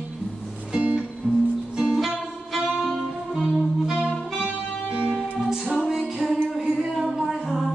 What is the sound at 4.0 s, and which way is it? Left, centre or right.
Music, right.